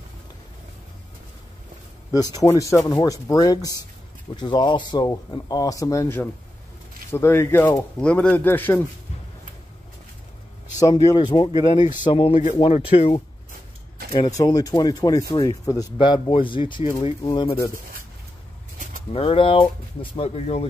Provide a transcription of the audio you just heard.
This 27 horse Briggs, which is also an awesome engine. So there you go, limited edition. Some dealers won't get any, some only get one or two. And it's only 2023 for this bad boy ZT Elite Limited. Nerd out. This might be your only